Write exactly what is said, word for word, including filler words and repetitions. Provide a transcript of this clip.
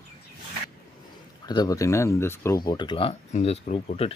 அடுத்து பார்த்திங்கன்னா இந்த ஸ்க்ரூ போட்டுக்கலாம். இந்த ஸ்க்ரூ போட்டு.